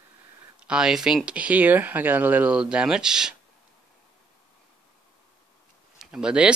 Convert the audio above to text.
I think here I got a little damage. But this.